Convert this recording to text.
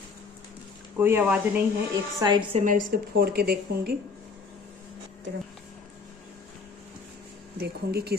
कोई आवाज़ नहीं है। एक साइड से मैं इसको फोड़ के देखूंगी, कि।